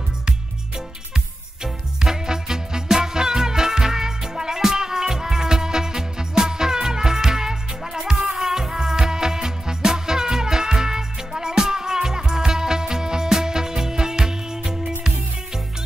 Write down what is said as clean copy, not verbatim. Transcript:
(no speech)